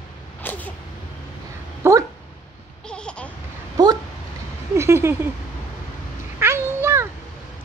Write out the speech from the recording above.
Pút. Pút. Ai da.